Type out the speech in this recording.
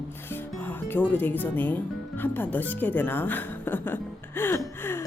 아, 겨울이 되기 전에 한 판 더 시켜야 되나?